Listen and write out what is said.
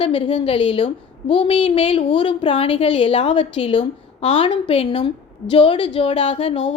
மிருகங்களிலும் பூமியின் மேல் ஊரும் பிராணிகள் எல்லாவற்றிலும் ஆணும் பெண்ணும் ஜோடு ஜோடாக.